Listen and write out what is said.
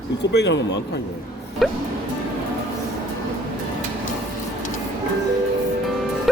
이 꼬배기 하면 많다 이거.